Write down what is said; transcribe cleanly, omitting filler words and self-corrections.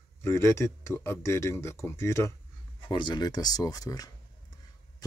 related to updating the computer for the latest software.